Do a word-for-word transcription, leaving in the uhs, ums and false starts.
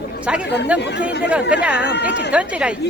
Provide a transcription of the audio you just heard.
자격 없는 국회의원들은 그냥 배지 던지라.